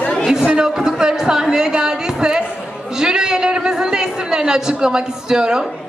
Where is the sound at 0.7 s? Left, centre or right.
Centre.